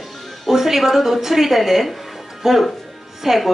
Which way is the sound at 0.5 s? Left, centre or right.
Centre.